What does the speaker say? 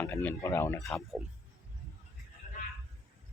างการเงินของเรานะครับผม